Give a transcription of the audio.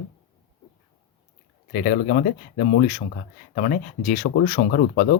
তাহলে এটা গেল কি আমাদের মৌলিক সংখ্যা। তার মানে যে সকল সংখ্যার উৎপাদক।